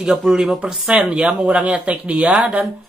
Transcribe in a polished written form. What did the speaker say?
35% ya, mengurangi attack dia dan